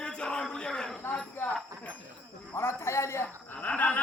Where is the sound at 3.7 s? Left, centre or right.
Left.